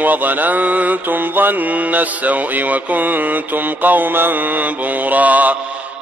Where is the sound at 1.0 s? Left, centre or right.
Right.